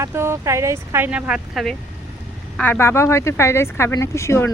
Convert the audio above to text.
তো fried rice খায় না, ভাত খাবে। আর বাবা হয়তো ফ্রাইড রাইস খাবে নাকি শিওর।